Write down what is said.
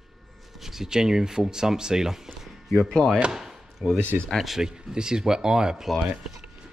It's a genuine Ford sump sealer. You apply it, well, this is where I apply it.